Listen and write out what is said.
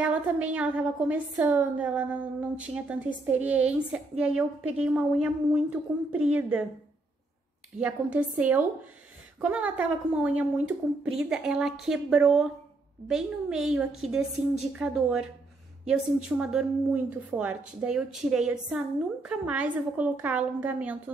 Ela também, ela tava começando, ela não tinha tanta experiência, e aí eu peguei uma unha muito comprida. E aconteceu, como ela tava com uma unha muito comprida, ela quebrou bem no meio aqui desse indicador. E eu senti uma dor muito forte. Daí eu tirei, eu disse, ah, nunca mais eu vou colocar alongamento.